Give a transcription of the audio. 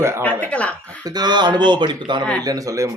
கத்துக்கலாம். கத்துக்கலாம், அனுபவ படிப்பு தான், நம்ம இல்லைன்னு சொல்லவே.